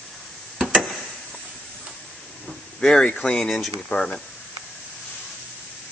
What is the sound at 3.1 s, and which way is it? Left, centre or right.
Speech, centre.